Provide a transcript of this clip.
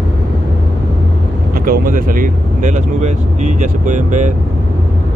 Acabamos de salir de las nubes y ya se pueden ver.